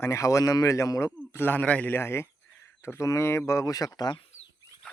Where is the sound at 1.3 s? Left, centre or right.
Left.